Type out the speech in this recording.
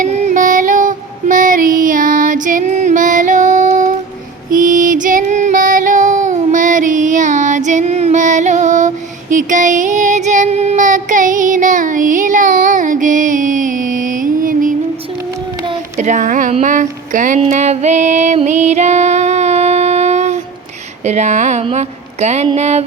జన్మలో మరి ఆ జన్మలో, ఈ జన్మలో మరి ఆ జన్మలో, ఇక ఏ జన్మకైనా ఇలాగే నిన్ను చూడ. రామ కనవేమిరా, రామ కనవే.